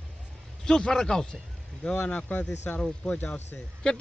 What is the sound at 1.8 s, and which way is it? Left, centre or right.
A man's voice, left.